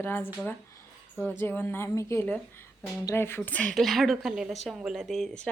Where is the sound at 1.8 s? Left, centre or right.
Left.